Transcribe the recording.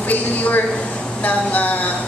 Failure ng